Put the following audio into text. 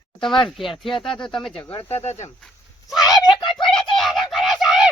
તમારા ઘેરથી હતા તો તમે ઝઘડતા હતા ચમ? સાહેબ, એક અઠવાડિયાથી હેરાન કરે સાહેબ.